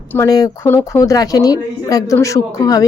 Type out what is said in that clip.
মানে কোনো খুঁত রাখেনি, একদম সূক্ষ্মভাবে।